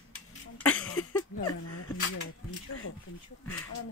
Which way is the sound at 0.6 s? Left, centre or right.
Centre.